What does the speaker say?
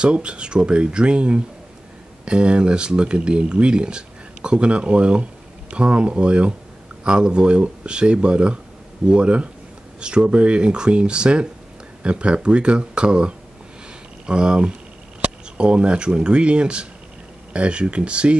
Soaps, Strawberry Dream, and let's look at the ingredients. Coconut oil, palm oil, olive oil, shea butter, water, strawberry and cream scent, and paprika color. It's all natural ingredients. As you can see,